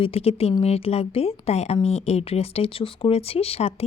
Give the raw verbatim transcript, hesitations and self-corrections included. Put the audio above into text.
দুই থেকে তিন মিনিট লাগবে, তাই আমি এই ড্রেসটাই চুজ করেছি। সাথে।